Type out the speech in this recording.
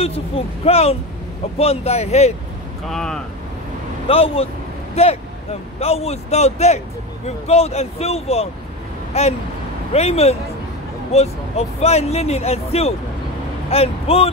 Beautiful crown upon thy head. Thou wast decked with gold and silver, and raiment was of fine linen and silk, and broidered.